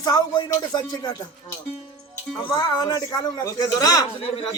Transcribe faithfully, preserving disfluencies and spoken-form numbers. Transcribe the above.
సాగు పోయినోడు సచ్చిండట. అమ్మా, ఆనాటి కాలంలో. ఓకే దొరా.